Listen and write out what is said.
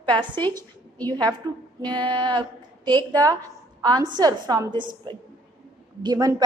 Passage. You have to take the answer from this given.